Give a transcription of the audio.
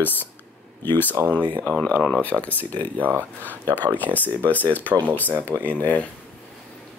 Use only. I don't know if y'all can see that. Y'all probably can't see it, but it says promo sample in there.